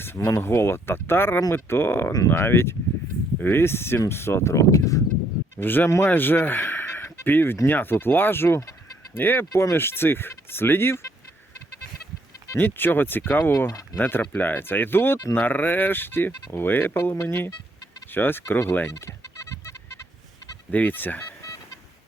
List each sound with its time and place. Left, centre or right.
0.0 s speech: left
5.5 s speech: left
9.5 s speech: left
9.7 s speech: left
12.5 s speech: left
20.7 s speech: left